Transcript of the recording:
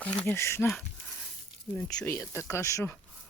Звісно. Ну, що я така, що.